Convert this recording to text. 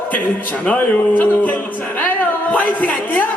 괜찮아요. 저도 괜찮아요. 화이팅 할게요.